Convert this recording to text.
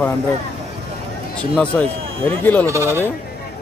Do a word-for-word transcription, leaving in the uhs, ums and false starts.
Hundred చిన్న size. ఎన్ని కిలోలు ఉంటుంది అది?